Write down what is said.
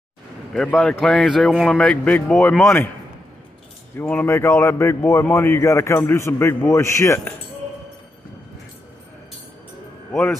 Everybody claims they want to make big boy money. You want to make all that big boy money, you got to come do some big boy shit. What it